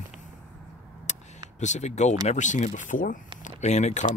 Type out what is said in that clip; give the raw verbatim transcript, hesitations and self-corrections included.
Pacific Gold, never seen it before, and it caught